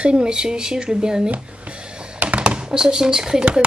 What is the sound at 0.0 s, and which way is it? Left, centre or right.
Speech, right.